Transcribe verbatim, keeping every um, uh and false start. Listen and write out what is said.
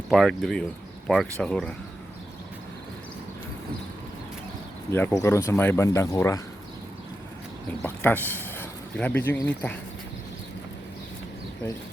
Park diri oh. Park sa Hura. Di ako karon sa may bandang Hura. Nagbaktas. Grabe yung inita. Kay.